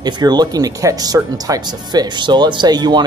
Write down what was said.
if you're looking to catch certain types of fish. So let's say you want